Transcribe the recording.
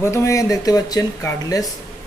প্রথমে এখানে দেখতে পাচ্ছেন কার্ডলেস।